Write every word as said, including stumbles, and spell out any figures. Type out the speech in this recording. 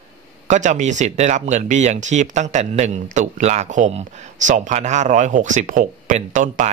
ก็จะมีสิทธิ์ได้รับเงินเบี้ยยังชีพตั้งแต่ หนึ่ง ตุลาคม สองพันห้าร้อยหกสิบหก เป็นต้นไป